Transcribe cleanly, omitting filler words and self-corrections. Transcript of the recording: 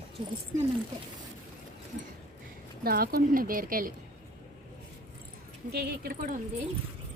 చూపిస్తున్నాను అంతే, దాక్కుంటున్నాయి బీరకాయలు. ఇంకా ఇక్కడ కూడా ఉంది.